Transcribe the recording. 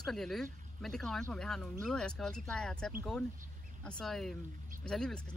Godt lide at løbe, men det kommer an på, om jeg har nogle møder, jeg skal holde, så plejer jeg at tage dem gående. Og så, hvis jeg alligevel skal.